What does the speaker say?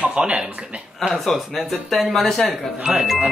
まあ顔にはありますけどね。あ、そうですね。絶対に真似しないでください。はい。